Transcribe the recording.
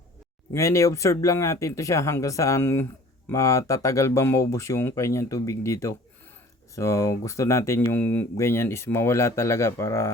Ngayon i-observe lang natin to siya hanggang saan matatagal ba maubos yung kanyang tubig dito. So gusto natin yung ganyan is mawala talaga para.